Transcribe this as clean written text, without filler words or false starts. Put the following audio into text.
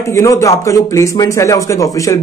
You know, तो आपका जो प्लेसमेंट सेल है उसका एक ऑफिशियल।